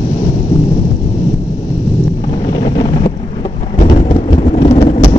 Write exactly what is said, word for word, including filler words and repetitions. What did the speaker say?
(no speech)